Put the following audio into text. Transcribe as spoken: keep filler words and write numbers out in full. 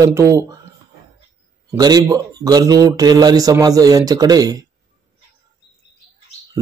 परंतु गरीब गरजू ठेलारी समाज यांच्याकडे.